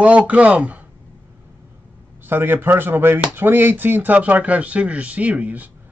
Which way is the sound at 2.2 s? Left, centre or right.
Right.